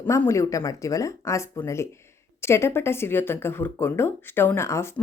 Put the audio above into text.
ಮಾಮೂಲಿ ಊಟ ಮಾಡ್ತೀವಲ್ಲ ಆ ಸ್ಪೂನಲ್ಲಿ. ಚಟಪಟ ಸಿಡಿಯೋ ತನಕ ಹುರ್ಕೊಂಡು ಸ್ಟವ್ನ ಆಫ್.